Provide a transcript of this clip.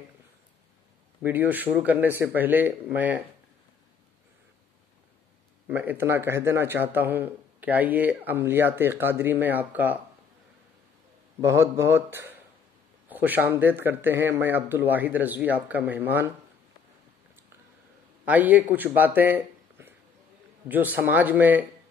Video शुरू करने से पहले मैं इतना कह देना चाहता हूँ कि आइए अमलियात क़ादरी में आपका बहुत बहुत खुश आमदेद करते हैं। मैं अब्दुल वाहिद रज़वी आपका मेहमान। आइए कुछ बातें जो समाज में।